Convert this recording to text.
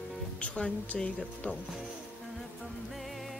穿这个洞。